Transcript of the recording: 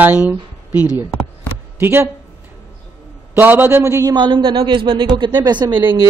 Time period, ठीक है। तो अब अगर मुझे ये मालूम करना हो कि इस बंदे को कितने पैसे मिलेंगे।